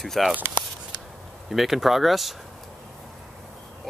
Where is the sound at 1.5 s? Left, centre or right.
Centre.